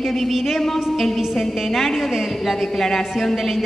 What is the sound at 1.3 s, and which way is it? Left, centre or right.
A man's voice, centre.